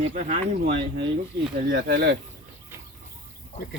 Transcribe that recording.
ไปหาหิมหวยให้ลูกกี้เฉลี่ยใส่เลย